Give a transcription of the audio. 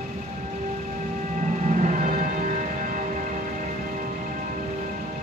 (no speech)